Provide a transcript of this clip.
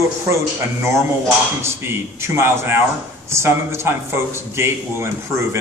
Approach a normal walking speed, 2 miles an hour, some of the time folks' gait will improve.